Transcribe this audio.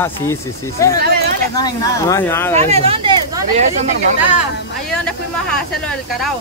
Sí. ¿Sabe dónde? No hay nada. No hay nada. ¿Sabe dónde? ¿Dónde se dice que está? Ahí donde fuimos a hacerlo del carao.